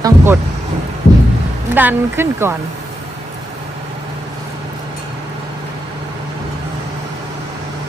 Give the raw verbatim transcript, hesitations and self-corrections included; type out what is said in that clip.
ต้องกด ดันขึ้นก่อน